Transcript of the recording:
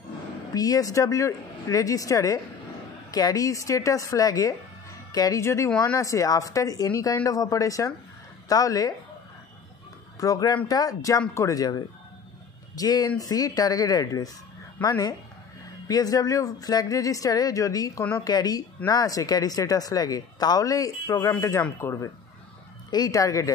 PSW রেজিস্টারে carry status ফ্ল্যাগে carry যদি 1 আসে after any kind of operation, তাহলে প্রোগ্রামটা জাম্প করে যাবে JNC target address. মানে পিএসডব্লিউ ফ্ল্যাগ রেজিস্টারে যদি কোনো ক্যারি না আসে ক্যারি স্ট্যাটাস ফ্ল্যাগে, তাহলে প্রোগ্রামটা জাম্প করবে এই টার্গেট।